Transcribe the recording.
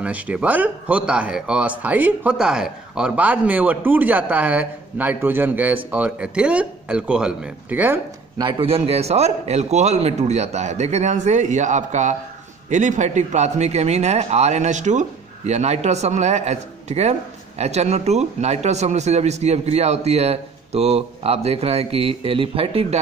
Unstable होता है, अस्थायी होता है, और बाद में वह टूट जाता है नाइट्रोजन गैस और एथिल अल्कोहल में। ठीक है, नाइट्रोजन गैस और एल्कोहल में टूट जाता है। देखिए ध्यान से, यह आपका एलिफैटिक प्राथमिक एमीन है RNH2, यह नाइट्रस अम्ल है H, ठीक है, HNO2 nitrous अम्ल से जब इसकी अभिक्रिया होती है तो आप देख रहे हैं कि एलिफैटिक।